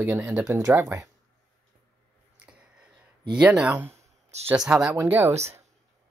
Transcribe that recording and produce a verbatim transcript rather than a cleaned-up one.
Gonna end up in the driveway. You know, it's just how that one goes.